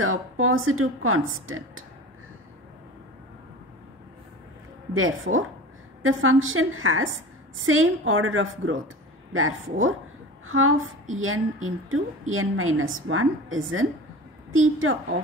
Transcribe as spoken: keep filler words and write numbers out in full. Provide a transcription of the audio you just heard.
A positive constant. Therefore, the function has same order of growth. Therefore, half n into n minus one is in theta of.